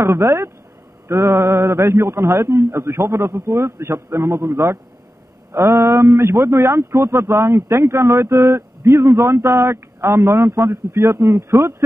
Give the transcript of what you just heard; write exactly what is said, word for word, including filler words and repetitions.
Welt. Da, da werde ich mich auch dran halten. Also ich hoffe, dass es so ist. Ich habe es einfach mal so gesagt. Ähm, ich wollte nur ganz kurz was sagen. Denkt dran, Leute, diesen Sonntag am neunundzwanzigsten vierten vierzehn.